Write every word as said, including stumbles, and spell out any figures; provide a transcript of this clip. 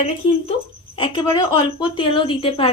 কিন্তু একেবারে অল্প তেলও দিতে পারে।